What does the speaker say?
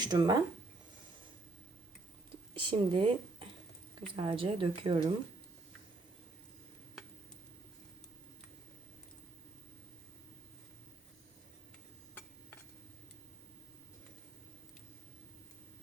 Ben. Şimdi güzelce döküyorum.